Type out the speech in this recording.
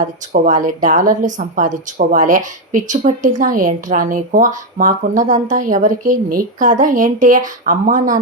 సంపాదించుకోవాలి, డాలర్లు సంపాదించుకోవాలి. పిచ్చి పట్టిందా ఏంట్రా నీకు? మాకున్నదంతా ఎవరికి, నీకు కాదా ఏంటి? అమ్మా నాన్న.